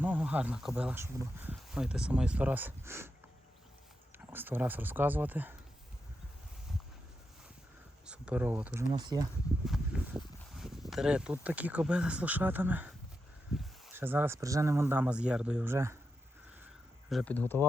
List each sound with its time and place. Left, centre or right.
0.0 s speech: centre
4.3 s speech: centre
8.0 s speech: centre
9.6 s speech: centre
17.1 s speech: centre